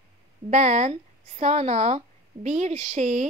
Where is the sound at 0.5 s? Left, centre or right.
Right.